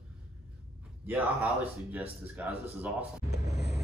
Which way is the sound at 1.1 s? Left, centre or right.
Centre.